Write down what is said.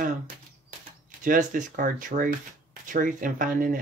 Justice card, truth. Truth and finding it.